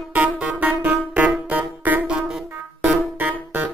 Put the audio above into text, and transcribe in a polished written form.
(no speech)